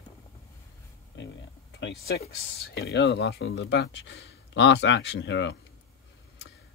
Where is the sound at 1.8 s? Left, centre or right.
Left.